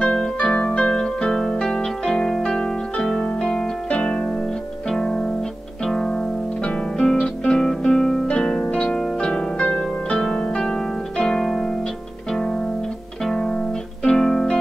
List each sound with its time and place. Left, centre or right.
0.0 s music: centre
0.7 s harp: centre
4.8 s music: centre
8.6 s harp: centre
12.3 s music: centre